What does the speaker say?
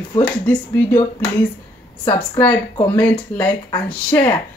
If you watch this video, please subscribe, comment, like and share.